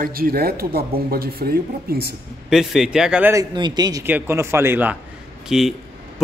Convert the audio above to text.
Direto da bomba de freio para a pinça. Perfeito. E a galera não entende que quando eu falei lá que